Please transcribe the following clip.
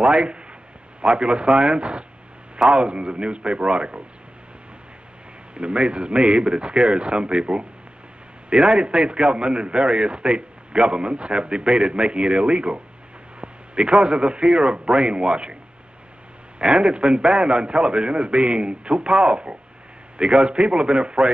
Life, Popular Science, thousands of newspaper articles. It amazes me, but it scares some people. The United States government and various state governments have debated making it illegal because of the fear of brainwashing. And it's been banned on television as being too powerful because people have been afraid.